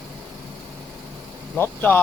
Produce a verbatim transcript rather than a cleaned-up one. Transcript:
รถจอด